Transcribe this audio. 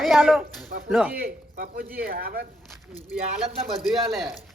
હાલો લો. પપ્પુજી, હવે હાલત ને બધું હાલે.